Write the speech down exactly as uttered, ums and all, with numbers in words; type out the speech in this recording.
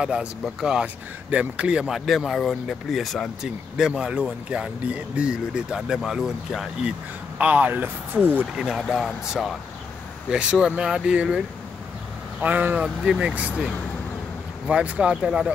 Others because them claim that them around the place and thing. Them alone can de- deal with it and them alone can eat all the food in a dance hall. You sure me I deal with? I don't know gimmicks thing. Vybz Kartel are the